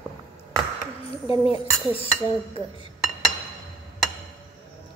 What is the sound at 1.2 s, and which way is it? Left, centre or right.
Speech, left.